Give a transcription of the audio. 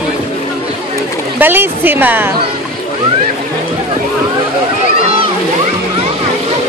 Bellissima!